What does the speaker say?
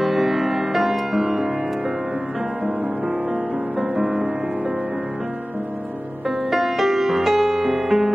(no speech)